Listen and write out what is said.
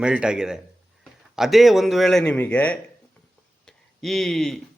Melt ಆಗಿದೆ. ಅದೇ ಒಂದು ವೇಳೆ ನಿಮಗೆ ಈ